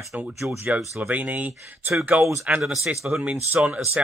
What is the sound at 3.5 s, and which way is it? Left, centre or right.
Speech, right.